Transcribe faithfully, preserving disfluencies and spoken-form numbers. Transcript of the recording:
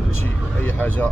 شي اي حاجة.